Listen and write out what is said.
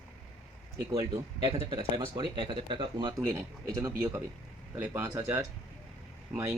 Equal to 1000 টাকা। 6 মাস পরে 1000 টাকা উমা তুলে নেয়, এই জন্য বিয়োগ হবে। তাহলে 5000 মাইনাস।